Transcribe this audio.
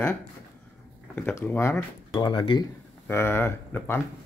Ya. Kita keluar lagi ke depan.